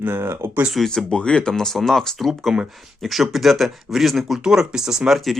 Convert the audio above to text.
Описуються боги там на слонах з трубками. Якщо підете в різних культурах після смерті.